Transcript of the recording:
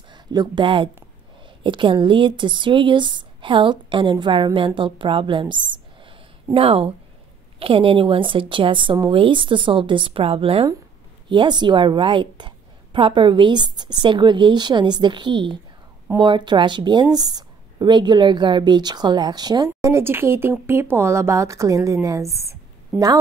look bad. It can lead to serious health and environmental problems. Now, can anyone suggest some ways to solve this problem? Yes, you are right. Proper waste segregation is the key. More trash bins, regular garbage collection, and educating people about cleanliness. Now